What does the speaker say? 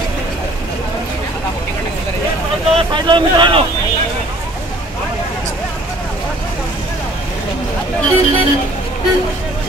मित्रांनो.